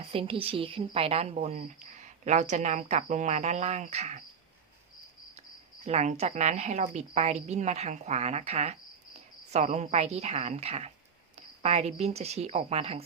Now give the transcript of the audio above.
เส้นที่ชี้ขึ้นไปด้านบน เราจะนำกลับลงมาด้านล่างค่ะ หลังจากนั้นให้เราบิดปลายริบบิ้นมาทางขวานะคะ สอดลงไปที่ฐานค่ะ ปลายริบบิ้นจะชี้ออกมาทาง